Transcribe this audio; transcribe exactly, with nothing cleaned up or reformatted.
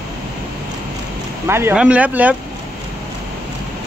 Ma'am Ma'am left left.